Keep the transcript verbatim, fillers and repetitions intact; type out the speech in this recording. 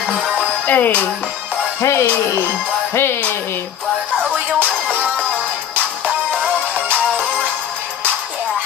Hey, hey, hey.